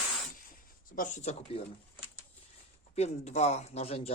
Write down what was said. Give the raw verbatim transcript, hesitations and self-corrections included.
Zobaczcie, co kupiłem. Kupiłem dwa narzędzia.